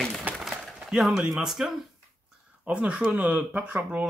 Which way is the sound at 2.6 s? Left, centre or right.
Right.